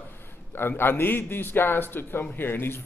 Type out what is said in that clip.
I need these guys to come here. And he's